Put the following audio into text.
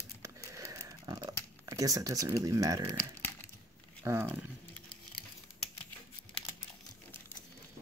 I guess that doesn't really matter.